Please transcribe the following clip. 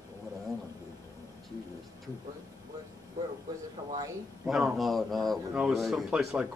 What island we were on, Jesus, two. Was it Hawaii? No. Oh, no, it was No, it was way- someplace like